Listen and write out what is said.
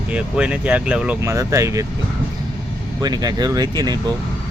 કે કોઈ નથી, આગલા વ્લોગમાં હતા એ વ્યક્તિ, કોઈની કાંઈ જરૂર હતી નહીં બહુ.